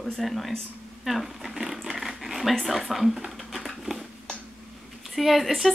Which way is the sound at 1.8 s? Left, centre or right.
Centre.